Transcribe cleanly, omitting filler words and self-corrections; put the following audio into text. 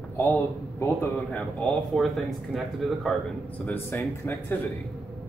Both of them have all four things connected to the carbon, so there's the same connectivity.